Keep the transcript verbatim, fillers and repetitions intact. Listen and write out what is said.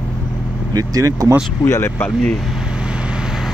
Le terrain commence où il y a les palmiers.